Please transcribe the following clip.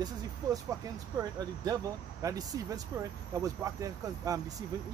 This is the first fucking spirit of the devil, that deceiving spirit that was back there deceiving.